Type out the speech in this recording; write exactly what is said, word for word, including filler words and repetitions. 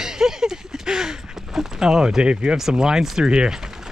Oh, Dave, you have some lines through here.